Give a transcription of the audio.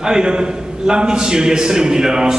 Avere l'ambizione di essere utile alla nostra.